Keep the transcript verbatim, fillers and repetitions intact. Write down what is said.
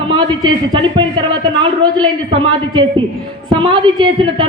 సమాధి చేసి, చనిపోయిన తర్వాత నాలుగు రోజులైంది సమాధి చేసి. సమాధి చేసిన తర్వాత.